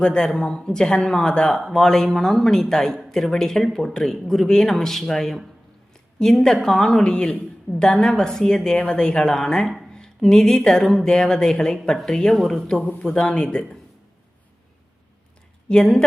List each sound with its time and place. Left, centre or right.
0.0 s speech: centre
8.7 s speech: left
15.7 s speech: centre